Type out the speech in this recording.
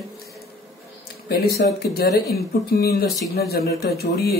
પહેલી શરત કે જ્યારે ઇનપુટની અંદર સિગ્નલ જનરેટર જોડીએ.